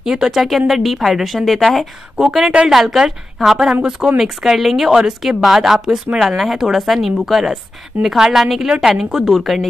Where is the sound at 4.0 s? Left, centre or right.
Centre.